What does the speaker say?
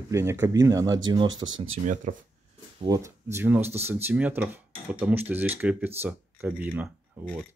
Крепление кабины, она 90 сантиметров. Вот, 90 сантиметров, потому что здесь крепится кабина. Вот.